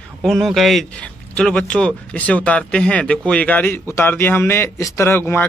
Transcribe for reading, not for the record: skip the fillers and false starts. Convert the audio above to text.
Oh know guys, चलो बच्चों इसे उतारते हैं। देखो ये गाड़ी उतार दिया हमने इस तरह घुमा।